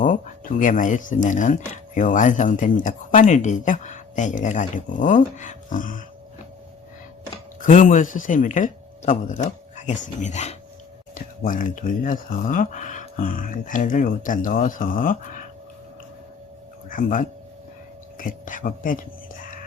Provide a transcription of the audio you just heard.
두 개만 있으면은 요 완성됩니다. 코바늘이죠. 네, 이래가지고 그물 수세미를 떠보도록 하겠습니다. 자, 원을 돌려서 바늘을 여기다 넣어서 한번 이렇게 잡아 빼줍니다.